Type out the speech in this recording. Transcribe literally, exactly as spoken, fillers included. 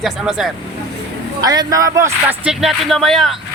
Just ano, sir? Ayan mga boss, tas check natin mamaya.